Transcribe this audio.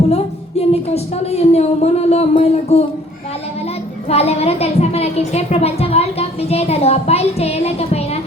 ఎన్ని కష్టాలు, ఎన్ని అవమానాలు అమ్మాయిలకు. వాళ్ళెవరో తెలుసా? మన క్రికెట్ ప్రపంచ వరల్డ్ కప్ విజేతలు. అబ్బాయిలు చేయలేకపోయినా.